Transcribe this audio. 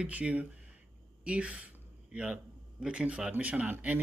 You, if you are looking for admission and any